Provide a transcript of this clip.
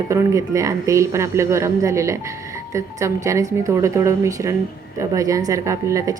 करून घेतलं आहे आणि तेल पण आपलं गरम झालेलं आहे. तर चमच्यानेच मी थोडं थोडं मिश्रण भज्यांसारखं आपल्याला त्याच्या.